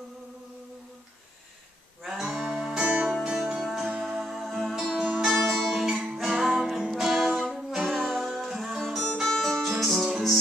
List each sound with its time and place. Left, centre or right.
2.0 s music: centre
2.7 s music: centre
3.6 s music: centre
4.9 s music: centre
5.2 s music: centre
8.1 s music: centre